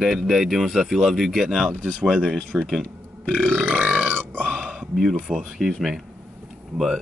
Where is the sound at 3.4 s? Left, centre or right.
Centre.